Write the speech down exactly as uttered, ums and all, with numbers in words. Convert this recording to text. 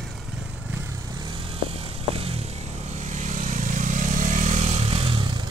(no speech)